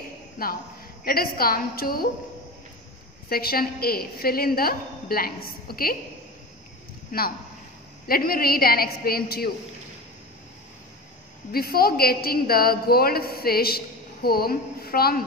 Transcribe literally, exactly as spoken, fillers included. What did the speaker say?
Now let us come to section A, fill in the blanks. Okay. Now let me read and explain to you. Before getting the goldfish home from